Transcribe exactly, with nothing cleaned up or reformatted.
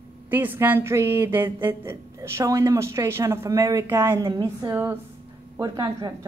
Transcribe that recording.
This country, the, the, the showing demonstration of America and the missiles. What country I'm